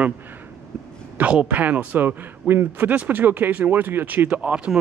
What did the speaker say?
The whole panel. So for this particular case, in order to achieve the optimum